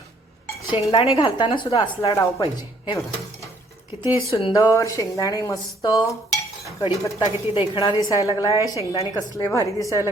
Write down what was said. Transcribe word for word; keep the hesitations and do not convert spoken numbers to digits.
शेंगदाणे घालताना सुद्धा असला डाव पाहिजे. हे बघा, किती सुंदर शेंगदाणे, मस्त. कढीपत्ता किती देखणा दिसायला लागलाय, शेंगदाणे कसले भारी दिसायला.